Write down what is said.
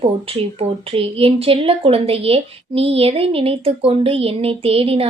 போற்றி போற்றி. என் செல்ல குழந்தையே, நீ எதை நினைத்து கொண்டு என்னை தேடினாய்?